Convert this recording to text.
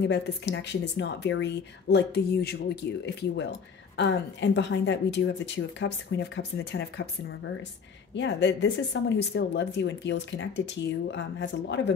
About this connection is not very like the usual you, if you will. And behind that, we do have the Two of Cups, the Queen of Cups, and the Ten of Cups in reverse. Yeah, this is someone who still loves you and feels connected to you, has a lot of